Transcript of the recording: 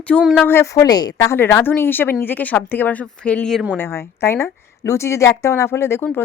চুম না হয়ে ফোলে, তাহলে রাঁধুনি হিসেবে নিজেকে সব থেকে বড় ফেলিয়ার মনে হয়, তাই না? লুচি যদি একটাও না ফোলে, দেখুন।